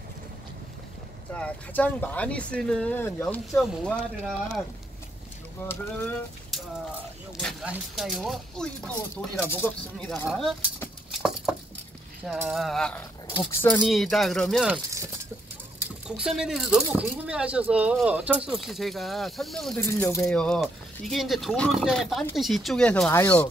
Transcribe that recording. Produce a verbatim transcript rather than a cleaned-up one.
자, 가장 많이 쓰는 영 점 오 알이랑 요거를, 어, 요거를 할까요? 어이구, 돌이라 무겁습니다. 자, 곡선이다 그러면 곡선에 대해서 너무 궁금해 하셔서 어쩔 수 없이 제가 설명을 드리려고 해요. 이게 이제 도로인데 반드시 이쪽에서 와요.